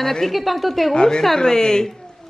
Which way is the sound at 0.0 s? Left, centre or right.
Centre.